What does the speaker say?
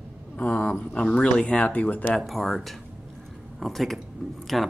I'm really happy with that part. I'll take a kind of